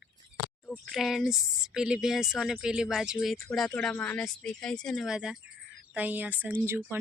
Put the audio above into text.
તો ફ્રેન્ડ્સ, પેલી ભેંસો અને પેલી બાજુ એ થોડા થોડા માણસ દેખાય છે ને બધા, તો અહીંયા સંજુ પણ.